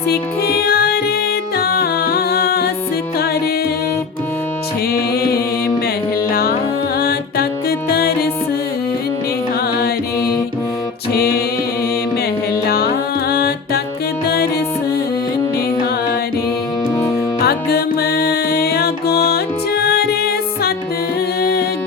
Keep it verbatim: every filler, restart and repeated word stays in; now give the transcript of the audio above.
सिख अरदास कर। छे महला तक तरस निहारे, छे महला तक तरस निहारे। अगम अगोचर सत।